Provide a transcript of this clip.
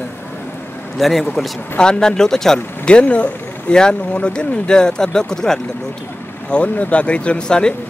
ለእኔ እንቆቅልሽ ነው። አንዳንድ ለውጦች አሉ፣ ግን ያን ሆኖ ግን እንደጠበቅኩት ግን አይደለም ለውጡ። አሁን በሀገሪቱ ለምሳሌ።